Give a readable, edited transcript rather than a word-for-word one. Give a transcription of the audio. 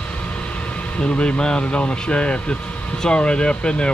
It'll be mounted on a shaft. It's already up in there.